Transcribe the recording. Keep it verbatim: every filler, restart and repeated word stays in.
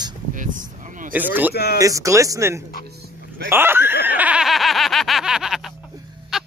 It's I don't know. It's gl- it's glistening. Ah!